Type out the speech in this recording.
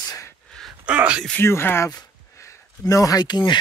If you have no hiking